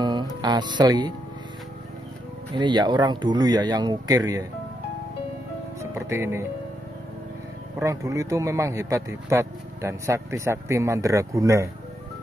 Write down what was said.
Asli. Ini ya orang dulu ya yang ngukir ya. Seperti ini. Orang dulu itu memang hebat-hebat dan sakti-sakti mandraguna.